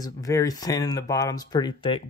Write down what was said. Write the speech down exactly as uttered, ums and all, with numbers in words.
It's very thin and the bottom's pretty thick.